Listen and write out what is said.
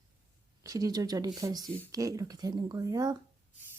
길이 조절이 될 수 있게 이렇게 되는 거예요.